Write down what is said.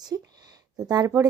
তো তারপরে।